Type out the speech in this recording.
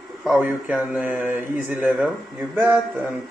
How you can easy level your bed and